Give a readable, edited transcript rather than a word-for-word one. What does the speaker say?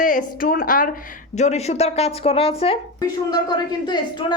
Stone আর জরি সুতার কাজ করা আছে, খুবই সুন্দর করে কিন্তু স্টোন।